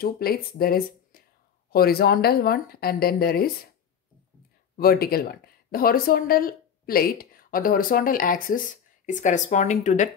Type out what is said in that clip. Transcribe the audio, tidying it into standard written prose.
Two plates, there is horizontal one and then there is vertical one. The horizontal plate or the horizontal axis is corresponding to the